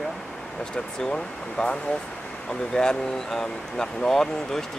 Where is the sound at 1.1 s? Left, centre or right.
Left.